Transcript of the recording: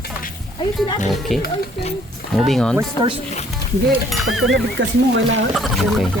Okay. Moving on. Oysters. Hindi, pagka nabigkas mo, kailangan. Okay.